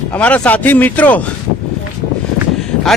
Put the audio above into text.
અમારા સાથી મિત્રો. આ.